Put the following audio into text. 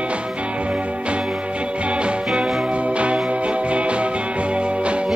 (no speech)